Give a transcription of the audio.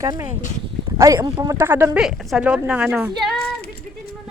Kami. Ay, pumunta ka doon, Be. Sa loob ng ano. Yan! Bitbitin mo.